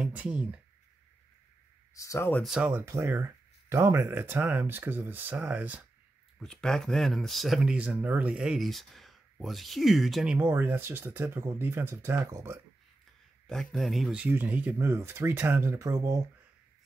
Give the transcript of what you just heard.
19. Solid, solid player. Dominant at times because of his size, which back then in the 70s and early 80s was huge. Anymore, that's just a typical defensive tackle. But back then he was huge and he could move. 3 times in the Pro Bowl.